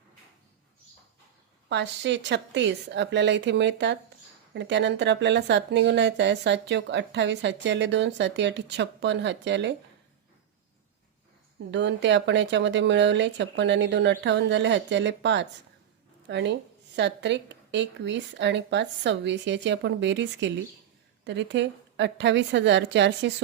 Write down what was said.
536 आपल्याला इथे मिळतात. आणि त्यानंतर आपल्याला सातने गुणायचं आहे. 7 चौक 28, हातचे आले 2, साती आठी 56, हातचे आले 2. ते आपण याच्यामध्ये मिळवले. 56 आणि 2 58 झाले, हातचे आले 5 आणि 7 त्रिक 21 आणि 5 26. याची आपण बेरीज केली तर इथे 28,400.